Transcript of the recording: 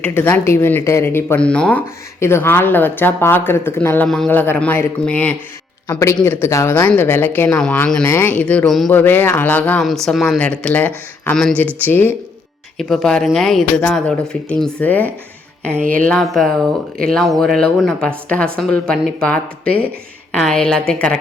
விட்டுட்டு தான் டிவி யூனிட்டை ரெடி பண்ணோம். இது ஹாலில் வச்சா பார்க்குறதுக்கு நல்ல மங்களகரமாக இருக்குமே அப்படிங்கிறதுக்காக தான் இந்த விளக்கே நான் வாங்கினேன். இது ரொம்பவே அழகாக அம்சமாக அந்த இடத்துல அமைஞ்சிருச்சு. இப்போ பாருங்கள், இதுதான் அதோடய ஃபிட்டிங்ஸு. எல்லாம் இப்போ எல்லாம் ஓரளவு நான் ஃபஸ்ட்டு அசம்பிள் பண்ணி பார்த்துட்டு எல்லாத்தையும் கரெக்டாக.